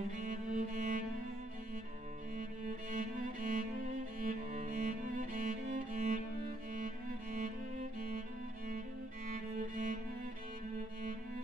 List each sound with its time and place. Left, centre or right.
0.2 s music: right
2.9 s music: right
9.3 s music: right